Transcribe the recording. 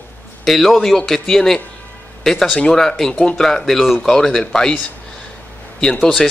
El odio que tiene esta señora en contra de los educadores del país. Y entonces